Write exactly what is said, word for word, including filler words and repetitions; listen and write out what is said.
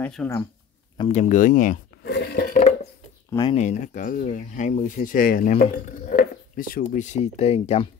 Máy số năm, năm trăm rưỡi ngàn. Máy này nó cỡ hai mươi xê xê anh em ơi. Mitsubishi T một trăm.